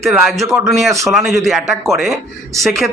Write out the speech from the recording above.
রাজ্য কটনিয়া সোলানি যদি অ্যাটাক করে, সেক্ষেত্রে।